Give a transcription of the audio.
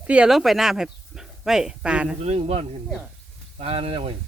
พี่เอาลงไปน้ำให้ไว้ปลานะ ตัวนึงบ้านเห็น ปลาเนี่ยเว้ย